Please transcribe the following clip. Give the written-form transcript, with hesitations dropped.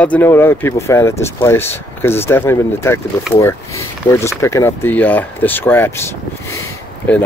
Love to know what other people found at this place, because it's definitely been detected before. We're just picking up the scraps and